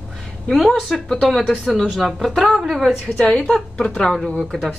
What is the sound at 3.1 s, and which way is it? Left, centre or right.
Speech, centre.